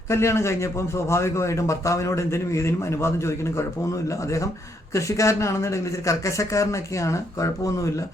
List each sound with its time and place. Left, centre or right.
0.1 s a man's voice: left
4.9 s a man's voice: left